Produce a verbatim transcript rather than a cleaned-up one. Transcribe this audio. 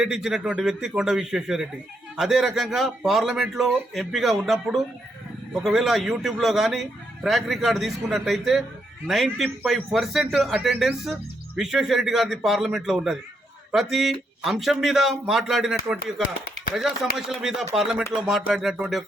పర్యటించినటువంటి వ్యక్తి కొండ విశ్వేశ్వరరెడ్డి. అదే రకంగా పార్లమెంట్లో ఎంపీగా ఉన్నప్పుడు ఒకవేళ యూట్యూబ్లో కానీ ట్రాక్ రికార్డ్ తీసుకున్నట్టయితే ninety five percent attendance Vishweshwar Reddy గారిది పార్లమెంట్లో ఉన్నది. ప్రతి అంశం మీద మాట్లాడినటువంటి ఒక ప్రజా సమస్యల మీద పార్లమెంట్లో మాట్లాడినటువంటి ఒక.